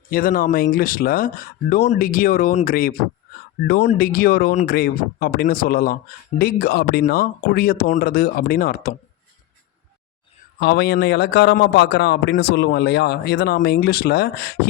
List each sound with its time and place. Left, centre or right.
0.1 s speech: left
10.6 s a man's voice: left